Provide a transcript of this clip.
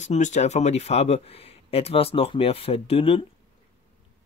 Müsst ihr einfach mal die Farbe etwas noch mehr verdünnen.